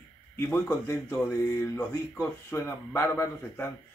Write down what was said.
Y muy contento de los discos, suenan bárbaros, están